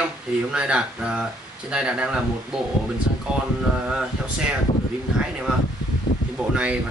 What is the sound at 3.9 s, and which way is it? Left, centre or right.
Speech, centre.